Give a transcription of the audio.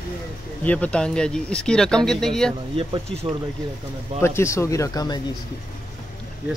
ये पतंग है जी, इसकी रकम कितने की है? ये 2500 रुपए की रकम है। 2500 की रकम है जी इसकी। ये।